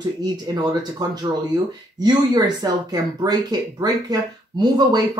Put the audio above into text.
To eat in order to control you. You yourself can break it, move away.